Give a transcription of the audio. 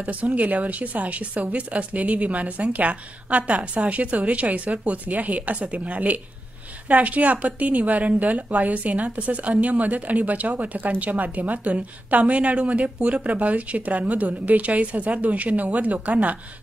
असून गेल्या वर्षी 626 असलेली विमानसंख्या आता 644वर पोचली आहे, असं ते म्हणाले. राष्ट्रीय आपत्ती निवारण दल, वायुसेना तसंच अन्य मदत आणि बचाव पथकांच्या माध्यमातून तामिळनाडूमध्ये पूरप्रभावित क्षेत्रांमधून 42,290 लोकांना.